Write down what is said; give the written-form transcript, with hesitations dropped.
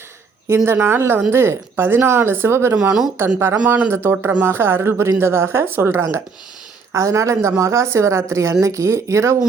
இந்த நாளில் 14 சிவபெருமானும் தன் பரமானந்த தோற்றமாக அருள் புரிந்ததாக சொல்கிறாங்க. அதனால் இந்த மகா சிவராத்திரி அன்னைக்கு இரவு